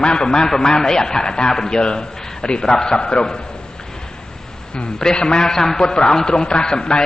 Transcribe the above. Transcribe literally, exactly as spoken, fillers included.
មាណប្រមាណប្រមាណអី អដ្ឋកថាបញ្យលរៀបរាប់សពគ្រប់។ ព្រះសម្មាសម្ពុទ្ធព្រះអង្គទ្រង់ត្រាស់សម្ដែង។